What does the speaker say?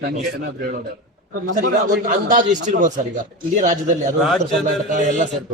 ಏನಾದ್ರು ಹೇಳೋದು. ಸರ್, ಈಗ ಒಂದು ಅಂದಾಜು ಎಷ್ಟಿರ್ಬೋದು ಸರ್ ಈಗ ಇಡೀ ರಾಜ್ಯದಲ್ಲಿ, ಅದು ಉತ್ತರ ಕರ್ನಾಟಕ ಎಲ್ಲ ಸೇರ್ಕೊಂಡು?